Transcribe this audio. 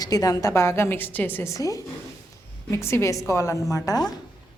Next ఇదంతా బాగా mix చేసేసి మిక్సీ వేసుకోవాలన్నమాట.